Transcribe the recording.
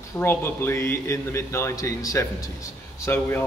Probably in the mid-1970s. So we are